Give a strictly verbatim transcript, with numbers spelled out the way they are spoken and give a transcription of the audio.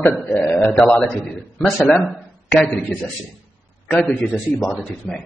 Dəlalət edir. Məsələn, Qədr gecəsi. Qədr gecəsi ibadət etmək.